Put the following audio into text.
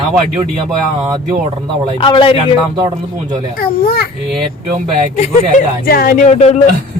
ആ വടി ഒടിക്കാൻ പോയ ആദ്യം ഓടണത് അവളായിരിക്കും, രണ്ടാമത്തെ ഓടണത് പൂഞ്ചോലയാ. ഏറ്റവും ബാക്കിൽ കൂടെ ജാനി ഓടുള്ളൂ.